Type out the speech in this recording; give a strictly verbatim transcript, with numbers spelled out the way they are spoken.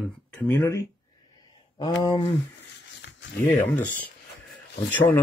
community. Um, yeah, I'm just, I'm trying.